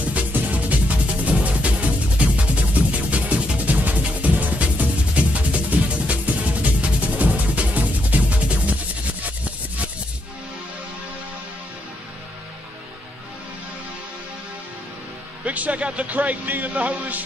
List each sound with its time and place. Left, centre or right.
0.1 s music: right
15.4 s a man's voice: right